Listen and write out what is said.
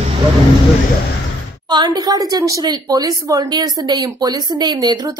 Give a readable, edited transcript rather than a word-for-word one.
പാണ്ടിക്കാട് ജംഗ്ഷനിൽ പോലീസ് വോളണ്ടിയേഴ്സിന്റെയും പോലീസിന്റെയും നേതൃത്വത്തിൽ.